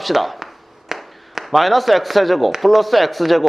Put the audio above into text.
합시다. 마이너스 x세제곱 플러스 x제곱.